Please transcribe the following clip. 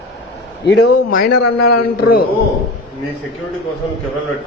ఈడు మైనర్ అన్నాడు అంటారు. నీ సెక్యూరిటీ కోసం కెమెరాలు.